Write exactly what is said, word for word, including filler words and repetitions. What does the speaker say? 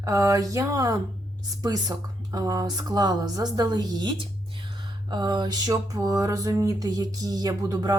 Я список склала заздалегідь, щоб розуміти, які я буду брати.